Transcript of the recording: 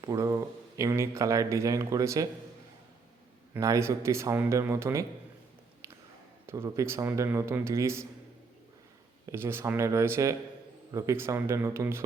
পুরো unique colour design করেছে, নারী শক্তি সাউন্ডের মতনই। তো রফিক সাউন্ডের নতুন 30 এই যে সামনে রয়েছে রফিক সাউন্ডের নতুন।